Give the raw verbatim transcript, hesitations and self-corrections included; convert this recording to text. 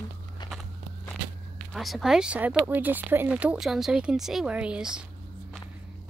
I suppose so, but we're just putting the torch on so we can see where he is.